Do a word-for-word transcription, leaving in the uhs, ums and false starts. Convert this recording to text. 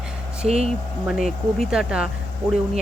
সেই মানে কবিতাটা পড়ে উনি।